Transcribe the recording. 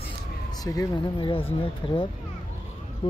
Sekin mana magazinga kirib.